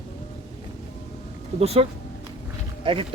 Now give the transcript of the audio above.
তো দর্শক, এক একটা।